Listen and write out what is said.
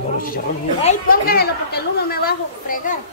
Ey, póngaselo porque el humo me va a fregar.